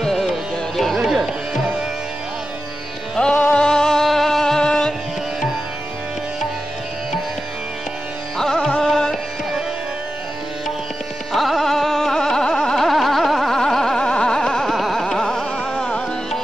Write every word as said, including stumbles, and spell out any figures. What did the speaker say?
गरज। आ आ आ।